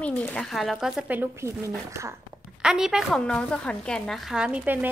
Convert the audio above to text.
มินินะคะ แล้วก็จะเป็นลูกพีชมินิค่ะ อันนี้เป็นของน้องจากขอนแก่นนะคะ มีเป็นเม